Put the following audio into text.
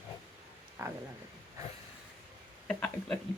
आग लागली. आग लागली.